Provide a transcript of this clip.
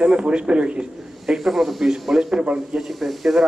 Με φορείς περιοχής. Έχει πραγματοποιήσει πολλές περιβαλλοντικές και εκπαιδευτικές δράσεις.